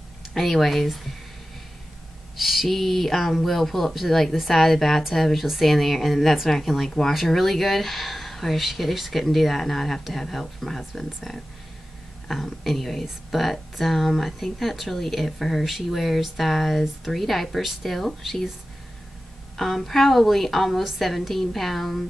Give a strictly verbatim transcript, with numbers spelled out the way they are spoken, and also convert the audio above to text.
Anyways, she um, will pull up to like the side of the bathtub and she'll stand there, and that's when I can like wash her really good. Where she just couldn't do that, and I'd have to have help from my husband. So, um, anyways, but um, I think that's really it for her. She wears size three diapers still. She's um, probably almost seventeen pounds.